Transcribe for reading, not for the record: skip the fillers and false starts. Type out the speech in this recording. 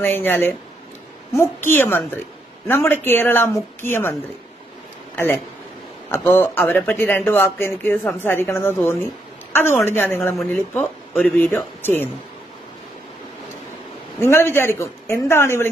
കഴിഞ്ഞാല് മുഖ്യമന്ത്രി, നമ്മുടെ കേരള മുഖ്യമന്ത്രി അല്ലെ? അപ്പോ അവരെ പറ്റി രണ്ട് വാക്ക് എനിക്ക് സംസാരിക്കണമെന്ന് തോന്നി. അതുകൊണ്ട് ഞാൻ നിങ്ങളെ മുന്നിൽ ഇപ്പോ ഒരു വീഡിയോ ചെയ്യുന്നു. നിങ്ങൾ വിചാരിക്കും എന്താണ് ഇവൾ.